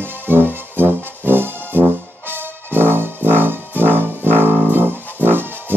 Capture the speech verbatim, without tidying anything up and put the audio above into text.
(no speech)